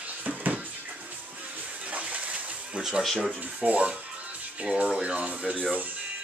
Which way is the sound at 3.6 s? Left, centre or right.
Right.